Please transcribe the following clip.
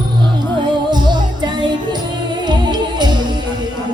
หัวใจพี่